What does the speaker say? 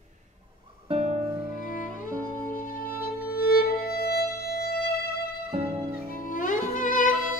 (no speech)